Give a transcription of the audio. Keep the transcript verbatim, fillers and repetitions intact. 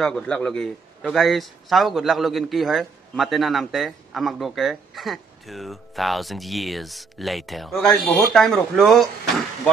গধূলাক লগি। তো গাইজ, চাওঁ গধূলাক লগিন কি হয়, মাতে না নামতে আমাক দোকে। two thousand years later. তো গাইজ, বহুত টাইম ৰখলো।